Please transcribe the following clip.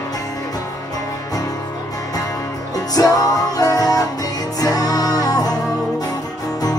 Don't let me down.